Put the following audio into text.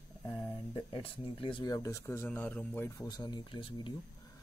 And its nucleus we have discussed in our rhomboid fossa nucleus video.